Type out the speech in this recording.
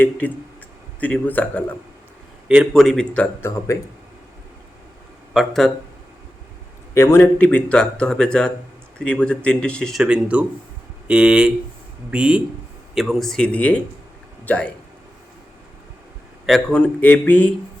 একটি ত্রিভুজ আঁকালাম, এর পরিবৃত্ত আঁকতে হবে, অর্থাৎ এমন একটি বৃত্ত আঁকতে হবে যা ত্রিভুজের তিনটি শীর্ষবিন্দু এ, বি এবং সি দিয়ে যায়। এখন এবি